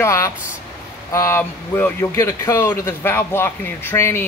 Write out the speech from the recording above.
Shops, you'll get a code of this valve block in your tranny.